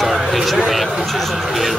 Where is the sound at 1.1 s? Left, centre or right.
Centre.